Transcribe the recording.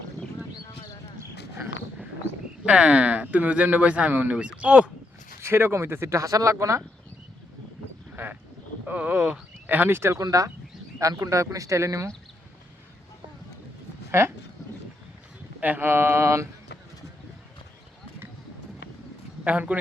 হ্যাঁ, তুমিও যেমনি বসে আমি অমনি বসে। ও সেরকম হইতেছে, একটু হাসার লাগবো না? হ্যাঁ, ও এখন স্টাইল কোনটা? এখন কোনটা, কোন স্টাইলে নিমু? হ্যাঁ, এখন এখন কোন?